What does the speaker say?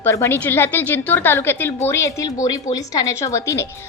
परभणी जिल्ह्यातील जिंतूर तालुक्यातील बोरी येथील बोरी पोलीस ठाण्याच्या वतीने.